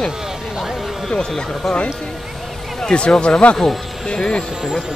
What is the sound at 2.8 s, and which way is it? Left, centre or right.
Speech, left.